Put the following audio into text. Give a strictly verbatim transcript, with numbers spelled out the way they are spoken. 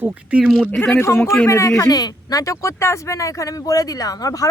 প্রকৃতির মধ্যেখানে তোমাকে এনে দিয়েছি। নাটক করতে আসবে না এখানে, আমি বলে দিলাম। আমার ভালো।